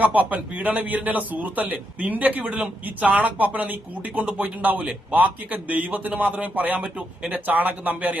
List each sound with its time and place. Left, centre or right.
0.0 s a man's voice: right